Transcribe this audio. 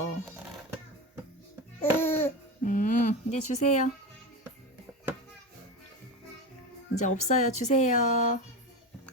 이제 주세요. 이제 없어요. 주세요.